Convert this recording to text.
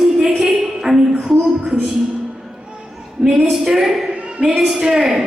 দেখে আমি খুব খুশি। Minister, minister.